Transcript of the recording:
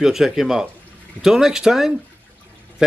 You'll check him out. Until next time.